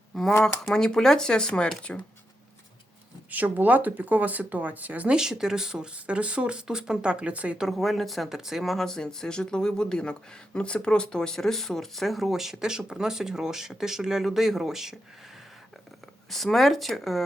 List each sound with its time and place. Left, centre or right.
0.1 s a sound: centre
0.6 s speech: centre
3.3 s speech: right
5.1 s speech: centre
7.6 s speech: centre
16.3 s speech: centre